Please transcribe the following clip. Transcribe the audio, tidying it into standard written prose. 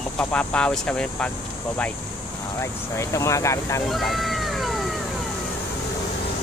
Magpapapawis kami ng pagbabike. Alright, so ito mga gamit namin bike.